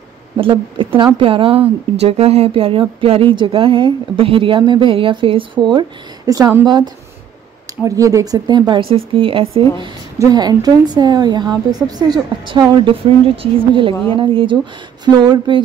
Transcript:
मतलब इतना प्यारा जगह है, प्यारी प्यारी जगह है बहरिया में, बहरिया फेज़ 4 इस्लामाबाद। और ये देख सकते हैं बाहर से इसकी ऐसे जो है एंट्रेंस है। और यहाँ पे सबसे जो अच्छा और डिफरेंट जो चीज़ मुझे लगी है ना, ये जो फ्लोर पे।